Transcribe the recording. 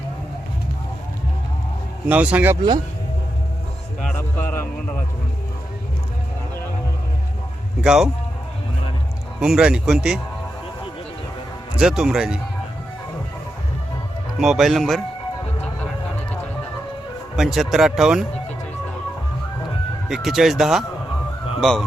नाव सांगा आपलं. काडाप्पा रामगोंड राजगोंड. गाव? उमराणी. कोणती? जत उमराणी. Mobile number? 7558411052.